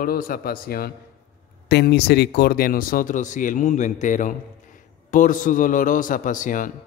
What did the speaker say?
Dolorosa pasión, ten misericordia de nosotros y el mundo entero. Por su dolorosa pasión.